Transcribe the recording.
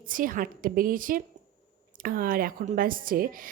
হাঁটতে বেরিয়েছি। আর এখন বাজছে।